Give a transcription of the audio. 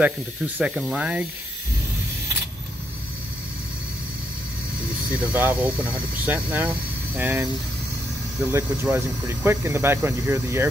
Second to 2 second lag. You see the valve open 100% now, and the liquid's rising pretty quick. In the background, you hear the air